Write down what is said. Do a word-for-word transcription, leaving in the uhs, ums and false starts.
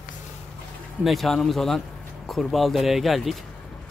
Mekanımız olan Kurbağalıdere'ye geldik.